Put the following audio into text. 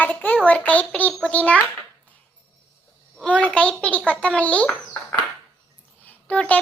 அதுக்கு ஒரு கைப்பிடி புதினா, 3 கைப்பிடி கொத்தமல்லி, 2.